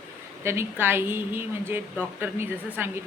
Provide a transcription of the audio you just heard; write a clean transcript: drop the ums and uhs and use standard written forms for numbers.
त्यांनी काहीही म्हणजे डॉक्टरनी जसं सांगितलं.